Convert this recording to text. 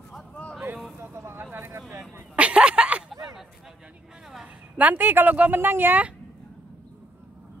Nanti kalau gue menang ya.